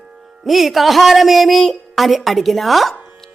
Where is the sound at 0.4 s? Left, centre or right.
Centre.